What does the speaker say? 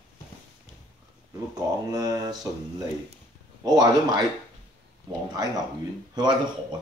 你唔好講啦，順利。我話咗買黃太牛丸，佢話咗何。